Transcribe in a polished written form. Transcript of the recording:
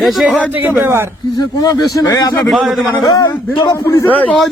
বেশি হয়ে যাচ্ছে কিন্তু এবার। কোনো বেশি না। তোরা পুলিশের।